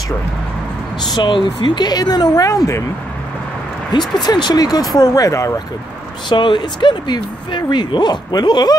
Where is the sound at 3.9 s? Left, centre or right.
Left.